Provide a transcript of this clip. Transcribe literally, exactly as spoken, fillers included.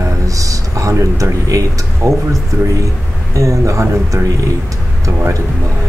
As a hundred thirty-eight over three and a hundred thirty-eight divided by